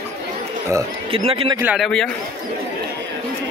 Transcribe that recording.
कितना कितना खिला रहे हैं भैया?